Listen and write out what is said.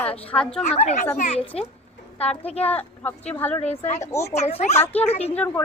7 জন মাত্র এক্সাম দিয়েছে, তার থেকে সবচেয়ে ভালো রেজাল্ট ও করেছে, বাকি আরও তিনজন।